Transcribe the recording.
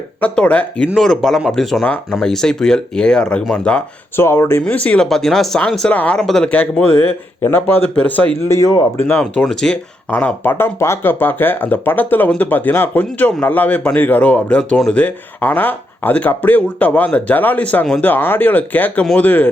படத்தோட இன்னொரு பலம் அப்படின்னு சொன்னால் நம்ம இசை புயல் ஏஆர் ரகுமான் தான். ஸோ அவருடைய மியூசிக்கில் பார்த்தீங்கன்னா சாங்ஸ் எல்லாம் ஆரம்பத்தில் கேட்கும்போது என்னப்பா அது பெருசாக இல்லையோ அப்படின்னு தான் தோணுச்சு. ஆனால் படம் பார்க்க பார்க்க அந்த படத்தில் வந்து பார்த்தீங்கன்னா கொஞ்சம் நல்லாவே பண்ணியிருக்காரோ அப்படின்னு தான் தோணுது. ஆனால் அதுக்கு அப்படியே உல்டாவா அந்த ஜலாலி சாங் வந்து ஆடியோவில் கேட்கும் போது